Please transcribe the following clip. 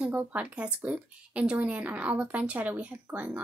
Tangled Podcast group and join in on all the fun chatter we have going on.